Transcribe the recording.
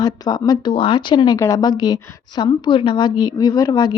ಮಹತ್ವ ಮತ್ತು ಆಚರಣೆಗಳ ಬಗ್ಗೆ ಸಂಪೂರ್ಣವಾಗಿ ವಿವರವಾಗಿ.